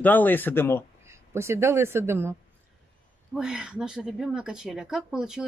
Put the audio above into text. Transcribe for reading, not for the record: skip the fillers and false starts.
Посідали і сидимо. Посідали і сидимо. Ой, наша любимая качеля. Как получилось?